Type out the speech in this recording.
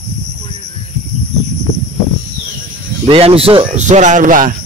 আমি চোরা হারবা।